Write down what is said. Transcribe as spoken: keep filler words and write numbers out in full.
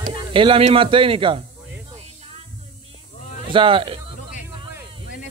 Es la misma técnica. O sea...